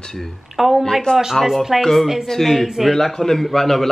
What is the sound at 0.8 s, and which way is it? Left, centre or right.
Speech, centre.